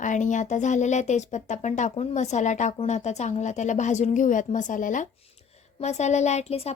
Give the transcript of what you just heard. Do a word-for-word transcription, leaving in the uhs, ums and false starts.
आणि आता झालेला आहे तेजपत्ता पण टाकून, मसाला टाकून आता चांगला त्याला भाजून घेऊयात मसाल्याला. मसाल्याला ॲटलिस्ट.